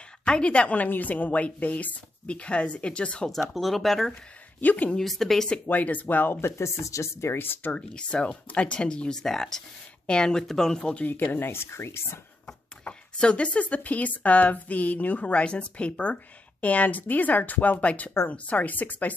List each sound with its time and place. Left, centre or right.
0.2 s speech: centre
3.3 s speech: centre
4.6 s speech: left
4.9 s speech: centre
5.7 s speech: left
6.5 s speech: left
7.3 s speech: left
7.7 s speech: centre
11.1 s speech: left
12.8 s speech: centre